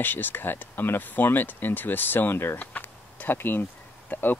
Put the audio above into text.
Mesh is cut. I'm going to form it into a cylinder, tucking the